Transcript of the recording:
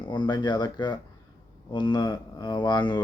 ഉണ്ടെങ്കിൽ അതൊക്കെ ഒന്ന് വാങ്ങുക.